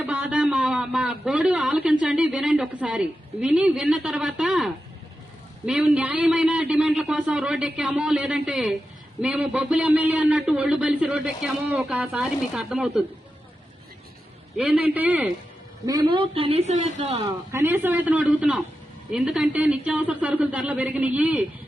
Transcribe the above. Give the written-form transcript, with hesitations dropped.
బాధ, మా గోడు ఆలకించండి, వినండి ఒకసారి. విన్న తర్వాత మేము న్యాయమైన డిమాండ్ల కోసం రోడ్డు ఎక్కామో లేదంటే మేము బొబ్బిలి ఎమ్మెల్యే అన్నట్టు ఒళ్ళు బలిసి రోడ్డు ఎక్కామో ఒకసారి మీకు అర్థమవుతుంది. ఏంటంటే మేము కనీస వేతనం అడుగుతున్నాం. ఎందుకంటే నిత్యావసర సరుకుల ధరలు పెరిగినాయి.